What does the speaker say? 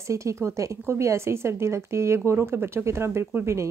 ही ठीक होते हैं, इनको भी ऐसे ही सर्दी लगती है। ये गोरों के बच्चों की तरह बिल्कुल भी नहीं।